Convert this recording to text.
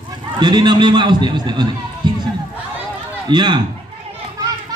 Jadi 65, awas deh, awas deh, awas deh. Sini, sini. Ya.